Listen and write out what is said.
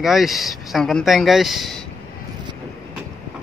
Guys, pasang kenteng guys.